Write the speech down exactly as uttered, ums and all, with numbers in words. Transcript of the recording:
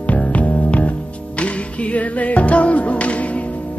Di chi è lei lui.